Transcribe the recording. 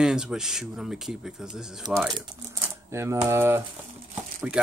But shoot, I'm gonna keep it because this is fire. And we got.